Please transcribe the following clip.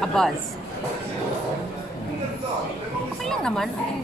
A buzz. Okay lang naman. I mean,